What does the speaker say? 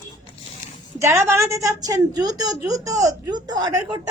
যারা বানাতে চাচ্ছেন দ্রুত দ্রুত দ্রুত অর্ডার করতে।